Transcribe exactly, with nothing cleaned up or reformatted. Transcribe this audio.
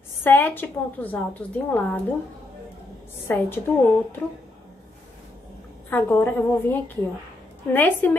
Sete pontos altos de um lado, sete do outro. Agora, eu vou vir aqui, ó. Nesse